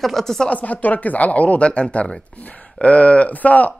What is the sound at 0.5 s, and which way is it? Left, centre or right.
A man's voice, left.